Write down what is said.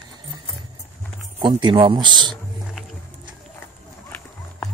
Continuamos.